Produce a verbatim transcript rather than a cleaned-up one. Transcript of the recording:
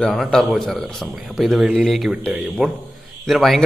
ഇതാണ് turbo charger assembly. അപ്പോൾ ഇത് വെളിയിലേക്ക് വിട്ട് കഴിയുമ്പോൾ ഇതിന് ഭയങ്കര